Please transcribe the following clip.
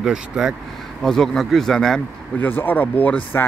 Azoknak üzenem, hogy az arab ország.